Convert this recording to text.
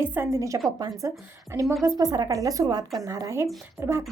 आणि दिनेशच्या पप्पांचं, आणि मगच पसारा काढायला सुरुवात करणार आहे. तर भाकरी.